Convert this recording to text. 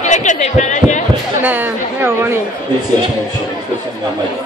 Középen legyen. Nem, jó van így. Légy szíves, ne üssél, köszönöm, mert megy.